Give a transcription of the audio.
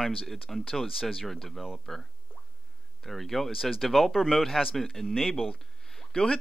Until it says you're a developer. There we go. It says developer mode has been enabled. Go hit